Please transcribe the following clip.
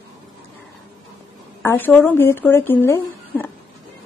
আর showroom visit করে কিনলে।